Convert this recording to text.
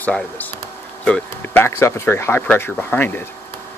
Side of this. So it backs up, it's very high pressure behind it.